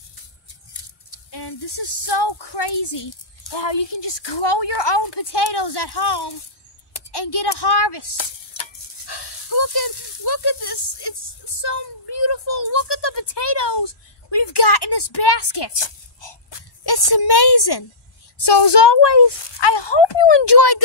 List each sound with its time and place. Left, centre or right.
1.3 s speech: left